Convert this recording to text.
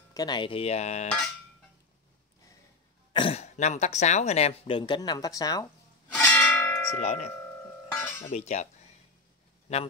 Cái này thì 5 tấc 6 anh em, đường kính 5 tấc 6. Xin lỗi nè, nó bị chợt. 5.